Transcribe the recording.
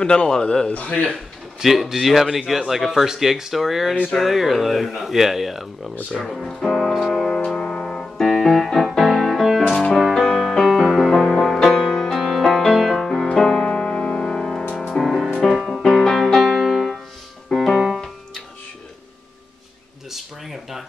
Done a lot of those. Oh, yeah. Did you have any good, like a first gig story or anything? Or like, yeah, I'm recording. Oh, shit. The spring of